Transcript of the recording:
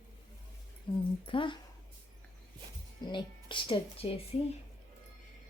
ఇంకా నెక్స్ట్ వచ్చేసి.